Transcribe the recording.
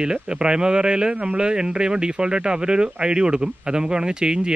പ്രൈമവേറയിൽ നമ്മൾ എന്റർ ചെയ്യുമ്പോൾ ഡീഫോൾട്ടായിട്ട് അവരൊരു ID കൊടുക്കും. അത് നമുക്ക് വേണമെങ്കിൽ ചേഞ്ച് ചെയ്യാം.